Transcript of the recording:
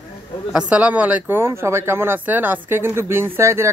আসসালামু আলাইকুম, সবাই কেমন আছেন? আজকে কিন্তু বিন সাইদের।